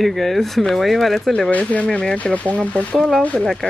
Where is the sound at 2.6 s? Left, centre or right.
Left.